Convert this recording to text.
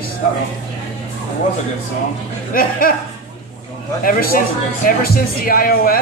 Uh-oh. It was a good song. Ever since the iOS.